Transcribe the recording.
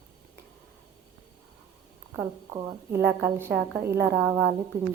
కలుపుకోవాలి. ఇలా కలిశాక ఇలా రావాలి పిండి.